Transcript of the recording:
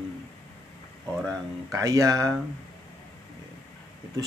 orang kaya, itu.